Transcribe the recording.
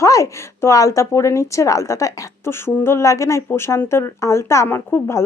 হয়। তো আলতা পরে নিচ্ছে, আর আলতাটা এত সুন্দর লাগে না, এই প্রশান্তর আলতা আমার খুব ভালো।